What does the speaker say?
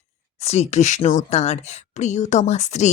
শ্রীকৃষ্ণ তাঁর প্রিয়তমা স্ত্রী।